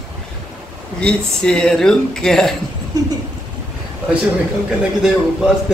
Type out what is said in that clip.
With Shahrukh Khan. अशें makeup केन्ना कितें येवपा आसता.